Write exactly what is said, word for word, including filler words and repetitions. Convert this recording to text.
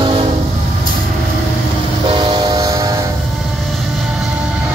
(no speech)